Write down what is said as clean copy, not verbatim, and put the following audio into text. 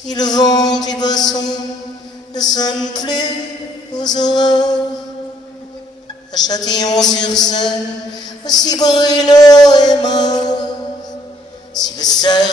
Si le vent du Bosson ne sonne plus aux aurores, à Châtillon-sur-Seine, si Bruno est mort, si le